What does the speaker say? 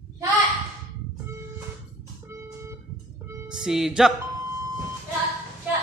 Si Jack.